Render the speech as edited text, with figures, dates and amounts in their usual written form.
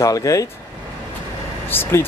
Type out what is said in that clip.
Talgate, split.